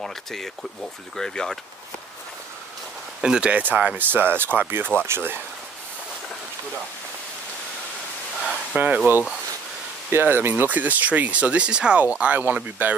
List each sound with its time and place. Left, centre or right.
0.0 s speech: centre
3.2 s speech: centre; by 5.4 s right
8.7 s speech: centre